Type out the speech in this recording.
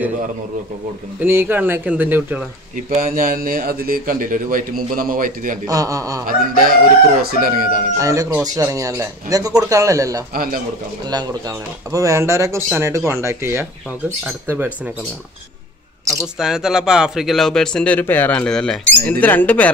600 രൂപ കൊടുക്കുന്നുണ്ട്. പിന്നെ ഈ കാണുന്നൊക്കെ എന്തിന്റെ കുട്ടികളാ? ഇപ്പൊ ഞാൻ അതില് കണ്ടില്ല ഒരു വൈറ്റ്, മുമ്പ് നമ്മ വൈറ്റിൽ കണ്ടില്ല, അതിന്റെ ഒരു ക്രോസിൽ ഇറങ്ങിയതാണ്. അതിന്റെ ക്രോസിൽ ഇറങ്ങിയല്ലേ? ഇതൊക്കെ കൊടുക്കാനുള്ളതല്ലോ? എല്ലാം കൊടുക്കാനുള്ളത്, എല്ലാം കൊടുക്കാനുള്ളതാണ്. അപ്പൊ വേണ്ടവരൊക്കെ ഉസ്താനായിട്ട് കോൺടാക്ട് ചെയ്യുക. അപ്പൊ നമുക്ക് അടുത്ത ബേഡ്സിനൊക്കെ ഒന്ന് കാണാം. അപ്പൊ ഉസ്താനത്തുള്ള അപ്പൊ ആഫ്രിക്കൻ ലവ് ബേഡ്സിന്റെ ഒരു പേരാണല്ലേ ഇതല്ലേ? ഇതിന്റെ രണ്ട് പേർ.